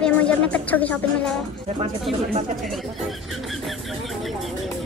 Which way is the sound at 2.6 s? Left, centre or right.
Centre.